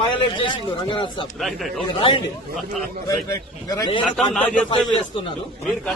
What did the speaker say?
Violate చేసిండు రంగనాథ్ సాబ్. Right. రాయండి. నేను చట్టం నాకు చెప్తే ఫైల్ చేస్తున్నాను. మీరు.